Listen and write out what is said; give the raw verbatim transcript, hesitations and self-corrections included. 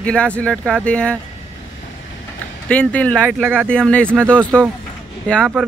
गिलास ही लटका दिए हैं, तीन तीन लाइट लगा दी हमने इसमें दोस्तों। यहाँ पर।